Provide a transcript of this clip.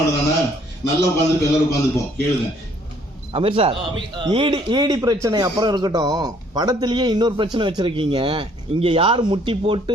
தானே? நல்லா உட்காந்துருப்போம், எல்லாரும் உட்காந்துருப்போம், கேளுங்க. அமீர் சார், இடி பிரச்சனை அப்புறம் இருக்கட்டும், படத்திலேயே இன்னொரு பிரச்சனை வச்சிருக்கீங்க. இங்க யார் முட்டி போட்டு